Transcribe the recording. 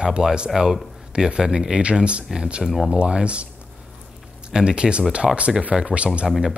Metabolize out the offending agents and to normalize. In the case of a toxic effect where someone's having a